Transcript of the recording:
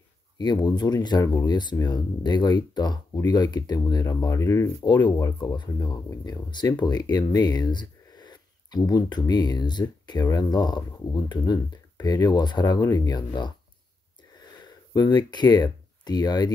이게 뭔 소린지 잘 모르겠으면 내가 있다, 우리가 있기 때문에 란 말을 어려워할까봐 설명하고 있네요. Simply, it means, Ubuntu means care and love. 우분투는 배려와 사랑을 의미한다. When we keep the idea